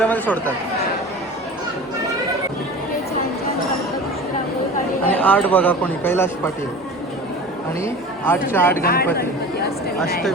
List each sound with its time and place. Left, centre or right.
0.0 s speech: centre
5.1 s speech: centre
7.9 s speech: centre
8.8 s speech: left